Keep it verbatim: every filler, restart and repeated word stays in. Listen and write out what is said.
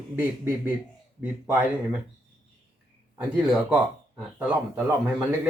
บีบบีบบีบบีบปลายนี่เห็นไหม อันที่เหลือก็ตะล่อมตะล่อมให้มันเล็กๆ